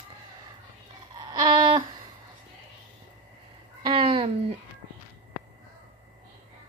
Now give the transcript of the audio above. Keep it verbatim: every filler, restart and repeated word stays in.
Uh, um.